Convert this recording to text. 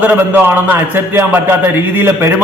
ബന്ധമാണെന്ന് accept ചെയ്യാൻ പറ്റാത്ത രീതിയിൽ.